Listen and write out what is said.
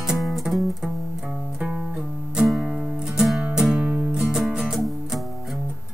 (no speech)